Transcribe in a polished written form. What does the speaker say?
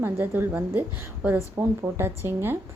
மஞ்சத்தூள் வந்து ஒரு ஸ்பூன் போட்டாச்சுங்க.